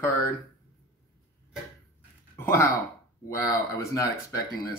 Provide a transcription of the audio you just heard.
Card. Wow, wow, I was not expecting this.